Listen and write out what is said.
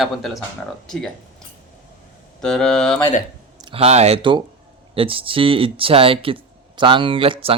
आपण त्याला सांगणार आहोत. ठीक आहे, तर माहीत आहे, हा आहे तो, याची इच्छा आहे की चांगल्यात चांगल्या.